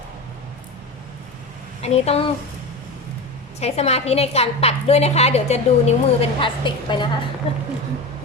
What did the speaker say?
อันนี้ต้อง ใช้สมาธิในการตัดด้วยนะคะ เดี๋ยวจะดูนิ้วมือเป็นพลาสติกไปนะคะ